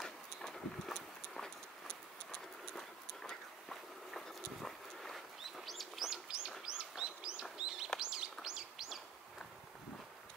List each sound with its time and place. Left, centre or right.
0.0 s horse: centre
5.7 s bird: centre
6.0 s bird: centre